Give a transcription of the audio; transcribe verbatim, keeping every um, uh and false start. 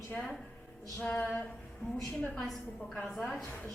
Że musimy Państwu pokazać,